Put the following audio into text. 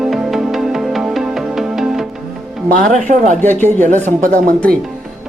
महाराष्ट्र राज्याचे जलसंपदा मंत्री.